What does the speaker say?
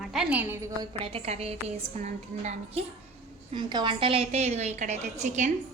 నేను ఇదిగో ఇప్పుడైతే కర్రీ అయితే వేసుకున్నాను తినడానికి. ఇంకా వంటలు అయితే ఇదిగో ఇక్కడైతే చికెన్.